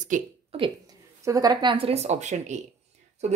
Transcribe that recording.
K. Okay, so the correct answer is option A. So